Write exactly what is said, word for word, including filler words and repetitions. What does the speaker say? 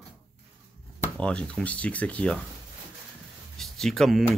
Ó, gente, como estica isso aqui, ó. Estica muito.